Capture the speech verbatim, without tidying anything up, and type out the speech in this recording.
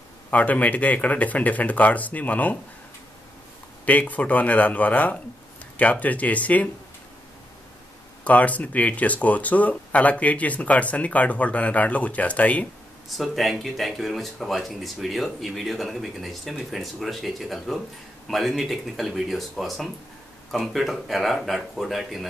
ఆటోమేటిక్గా ఇక్కడ different different కార్డ్స్ని మనం టేక్ ఫోటో అనే దాని ద్వారా క్యాప్చర్ చేసి కార్డ్స్ని క్రియేట్ చేసుకోవచ్చు. అలా క్రియేట్ చేసిన కార్డ్స్ అన్ని కార్డ్ హోల్డర్ అనే దాంట్లోకి వచ్చేస్తాయి. So thank you thank you very much for watching this video. ఈ వీడియో కనుక మీకు నచ్చితే మీ ఫ్రెండ్స్ కూడా షేర్ చేయగలరు. మరిన్ని టెక్నికల్ వీడియోస్ కోసం computer era dot co dot in.